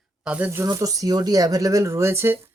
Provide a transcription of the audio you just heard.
তাদের জন্য তো সিওডি অ্যাভেলেবেল রয়েছে।